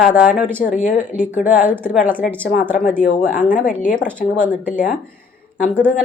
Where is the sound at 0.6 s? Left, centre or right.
Left.